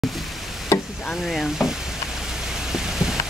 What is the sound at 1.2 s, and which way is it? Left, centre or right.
Stir, centre.